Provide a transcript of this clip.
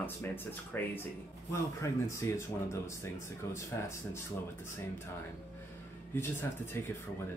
Announcements, it's crazy. Well, pregnancy is one of those things that goes fast and slow at the same time. You just have to take it for what it